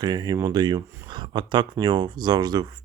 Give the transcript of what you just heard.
Я йому даю. А так в нього завжди.